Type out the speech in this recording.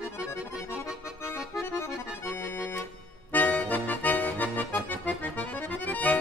(no speech)